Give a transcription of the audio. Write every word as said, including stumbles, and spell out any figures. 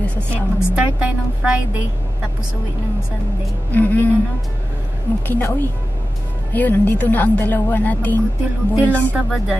Sa Kahit mag-start tayo ng Friday, tapos uwi ng Sunday. Okay na, no? Okay na, uy. Ayun, andito na ang dalawa nating boys. Mag-hotel-hotel Lang ta ba, day?